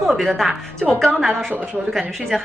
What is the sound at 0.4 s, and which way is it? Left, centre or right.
Speech, centre.